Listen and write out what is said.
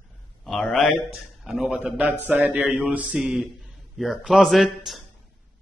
All right, and over to that side there, you'll see your closet.